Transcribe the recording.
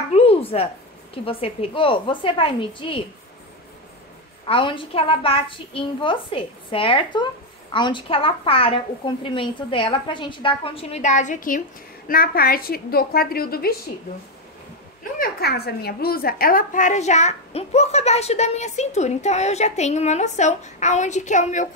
A blusa que você pegou, você vai medir aonde que ela bate em você, certo? Aonde que ela para o comprimento dela, pra gente dar continuidade aqui na parte do quadril do vestido. No meu caso, a minha blusa, ela para já um pouco abaixo da minha cintura, então eu já tenho uma noção aonde que é o meu